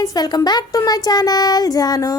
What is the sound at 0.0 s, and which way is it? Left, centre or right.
A woman's voice, left.